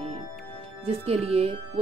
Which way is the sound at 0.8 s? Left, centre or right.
Right.